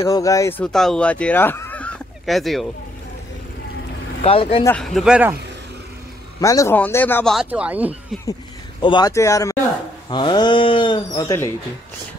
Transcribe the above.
देखो गाइस, सुता हुआ चेहरा। कैसे हो? कल कहना दोपहर मैंने सौंदे, मैं बाद च आई। वो बाद च यार हाँ वो तो ली थी।